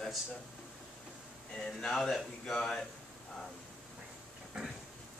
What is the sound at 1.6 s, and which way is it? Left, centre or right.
Speech, centre.